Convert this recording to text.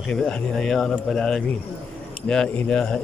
أهلنا يا رب العالمين. لا إله.